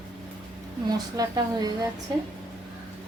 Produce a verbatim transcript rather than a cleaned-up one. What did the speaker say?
মশলাটা হয়ে গেছে।